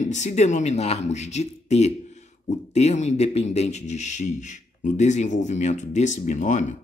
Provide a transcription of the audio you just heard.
Se denominarmos de t o termo independente de x no desenvolvimento desse binômio,